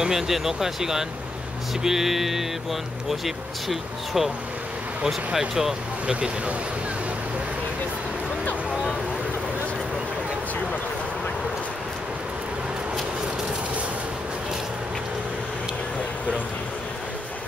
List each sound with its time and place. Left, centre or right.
0.1 s speech: centre
6.0 s speech: right